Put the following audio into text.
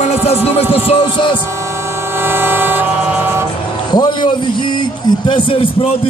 Να σας δούμε στο show σας. Όλοι οι οδηγοί, οι τέσσερις πρώτοι.